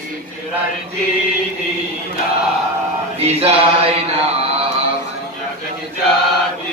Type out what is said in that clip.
Kirar dini na Zainab. Ya ga hijabi.